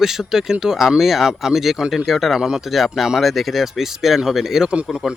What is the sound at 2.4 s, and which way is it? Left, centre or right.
Speech, centre.